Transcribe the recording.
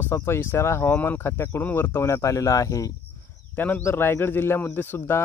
पावसाचा इशारा हवामान खात्याकडून वर्तवण्यात आलेला आहे. त्यानंतर रायगड जिल्ह्यामध्ये सुद्धा.